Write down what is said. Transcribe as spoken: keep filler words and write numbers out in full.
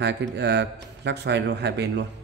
Hai cái uh, lắc xoay luôn hai bên luôn.